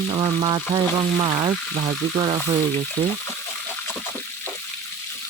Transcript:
আমার মাথা এবং মাছ ভাজি করা হয়ে গেছে।